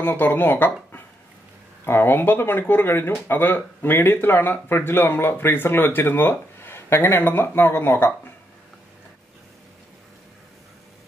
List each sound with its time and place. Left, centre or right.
0.0 s speech: left